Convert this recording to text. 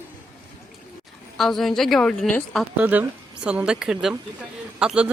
Az önce gördünüz, atladım. Sonunda kırdım. Atladım.